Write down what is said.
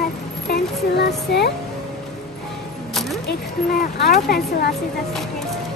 Pencil আছে, এখানে আরো পেন্সিল আছে, just in case.